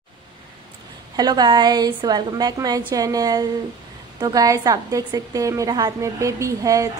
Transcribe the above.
Hello guys, welcome back my channel. तो guys आप देख सकते हैं मेरे हाथ में बेबी है।